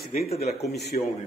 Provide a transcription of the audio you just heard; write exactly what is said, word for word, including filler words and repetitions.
Presidente della Commissione.